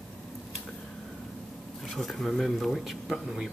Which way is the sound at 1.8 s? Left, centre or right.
Centre.